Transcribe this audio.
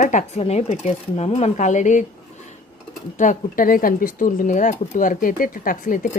టక్స్లు అనేవి పెట్టేసుకున్నాము. మనకు ఆల్రెడీ కుట్టు అనేది కనిపిస్తూ ఉంటుంది కదా, ఆ కుట్టు వరకు అయితే టక్స్లు అయితే.